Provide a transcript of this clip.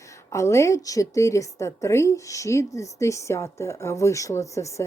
Але 403,60 вийшло це все.